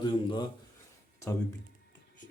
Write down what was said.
Tabii.